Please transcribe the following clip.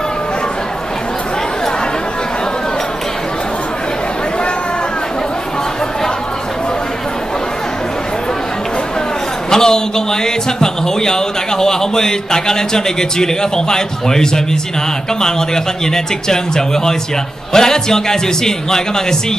Hello，各位親朋好友，大家好啊！可唔可以大家咧將你嘅注意力咧放翻喺台上面先啊？今晚我哋嘅婚宴咧即將就會開始啦。為大家自我介紹先，我係今晚嘅司儀。